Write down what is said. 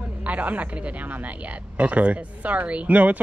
I'm not going to go down on that yet. Okay. Sorry. No, it's